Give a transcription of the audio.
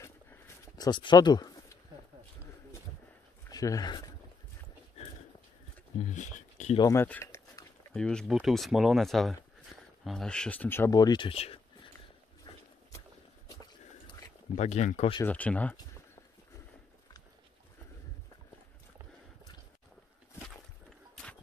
Co z przodu? Się już kilometr, już buty usmolone całe. Ale się z tym trzeba było liczyć. Bagienko się zaczyna.